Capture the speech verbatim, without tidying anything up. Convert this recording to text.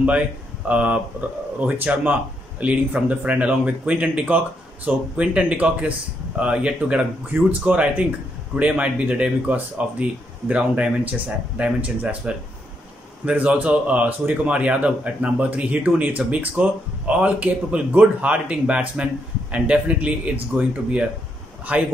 Mumbai, uh, Rohit Sharma leading from the front along with Quinton de Kock. So Quinton de Kock is uh, yet to get a huge score. I think today might be the day because of the ground dimensions, dimensions as well. There is also uh, Suryakumar Yadav at number three. He too needs a big score. All capable, good, hard-hitting batsmen, and definitely it's going to be a high